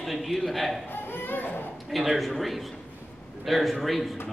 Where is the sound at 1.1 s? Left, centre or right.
Left.